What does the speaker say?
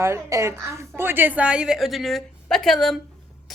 Evet. Bu cezayı ve ödülü bakalım.